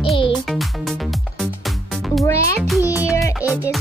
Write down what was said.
a red here. It is